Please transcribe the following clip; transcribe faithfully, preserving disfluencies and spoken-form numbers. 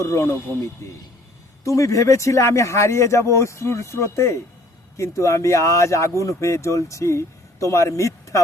রণভূমিতে। তুমি ভেবেছিলে আমি হারিয়ে যাব অশ্রুর স্রোতে, কিন্তু আমি আজ আগুন হয়ে জ্বলছি তোমার মিথ্যা।